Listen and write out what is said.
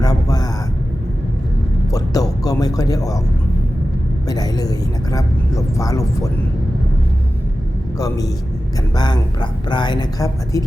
รับว่า ฝนตกก็ไม่ค่อยได้ออก ไปไหนเลยนะครับ หลบฟ้าหลบฝน ก็มีกันบ้างประปรายนะครับอาทิตย์